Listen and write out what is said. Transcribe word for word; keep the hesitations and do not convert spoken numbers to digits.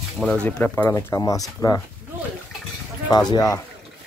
O Manelzinho preparando aqui a massa pra fazer a...